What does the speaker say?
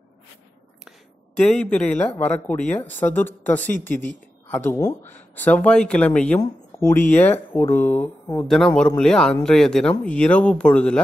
தேய்பிறையில் வரக்கூடிய சதுர்த்தசி திதி, அதுவும் செவ்வாய்க்கிழமையும் கூடிய ஒரு தினம் வரும் இல்லையா, அன்றைய தினம் இரவு பொழுதுல.